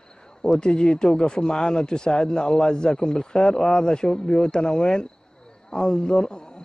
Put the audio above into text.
وتجي توقفوا معانا وتساعدنا، الله يجزاكم بالخير. وهذا شوف بيوتنا وين، انظر.